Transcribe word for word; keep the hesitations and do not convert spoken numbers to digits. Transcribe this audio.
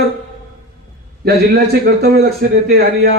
या जिल्ह्याचे कर्तव्यदक्ष नेते आणि या.